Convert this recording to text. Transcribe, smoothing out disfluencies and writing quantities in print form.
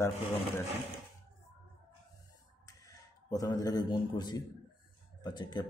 তারপর অঙ্কে আসি। প্রথমে দুটাকে গুণ করছি, 5 একে।